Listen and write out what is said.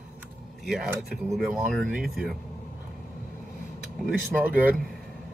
Yeah, that took a little bit longer than it needed to. They smell good.